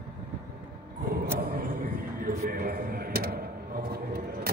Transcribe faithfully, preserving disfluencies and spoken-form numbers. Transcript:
Con base en los principios de racionalidad, austeridad.